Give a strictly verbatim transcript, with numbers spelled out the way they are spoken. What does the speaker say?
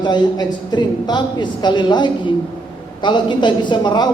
Yang ekstrim, tapi sekali lagi kalau kita bisa merawat.